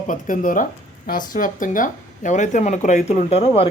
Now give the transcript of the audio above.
పథకం ద్వారా రాష్ట్ర వ్యాప్తంగా ఎవరైతే మనకు రైతులు ఉంటారో వారికి.